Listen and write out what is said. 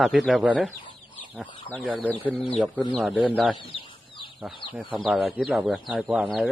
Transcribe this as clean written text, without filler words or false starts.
อาทิตย์แล้วเพื่อนเนี่ย หลังจากเดินขึ้นเหยียบขึ้นมาเดินได้ นี่ทำภารกิจแล้วเพื่อนให้กว่าไง